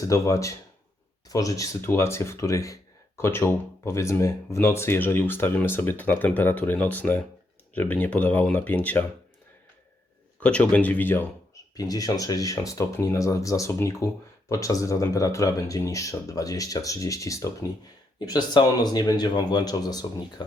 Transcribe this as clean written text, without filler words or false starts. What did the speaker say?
Decydować, tworzyć sytuacje, w których kocioł, powiedzmy w nocy, jeżeli ustawimy sobie to na temperatury nocne, żeby nie podawało napięcia, kocioł będzie widział 50-60 stopni w zasobniku, podczas gdy ta temperatura będzie niższa, 20-30 stopni i przez całą noc nie będzie Wam włączał zasobnika.